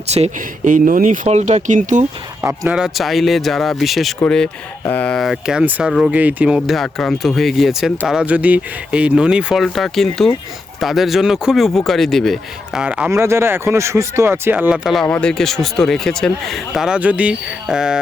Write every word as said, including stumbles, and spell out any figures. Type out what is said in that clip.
হচ্ছে এই ননি ফলটা কিন্তু আপনারা চাইলে, যারা বিশেষ করে ক্যান্সার রোগে ইতিমধ্যে আক্রান্ত হয়ে গিয়েছেন, তারা যদি এই ননি ফলটা কিন্তু তাদের জন্য খুবই উপকারী দেবে। আর আমরা যারা এখনও সুস্থ আছি, আল্লাহ তাআলা আমাদেরকে সুস্থ রেখেছেন, তারা যদি।